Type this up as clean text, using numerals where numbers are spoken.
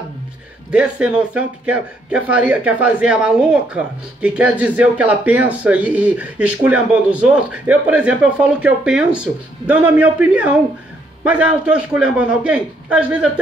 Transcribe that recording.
Dessa noção que quer fazer a maluca, que quer dizer o que ela pensa e esculhambando os outros. Eu, por exemplo, eu falo o que eu penso, dando a minha opinião. Mas eu não estou esculhambando alguém? Às vezes até.